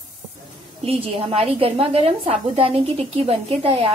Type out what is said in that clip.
लीजिए, हमारी गर्मा गर्म साबूदाने की टिक्की बनके तैयार।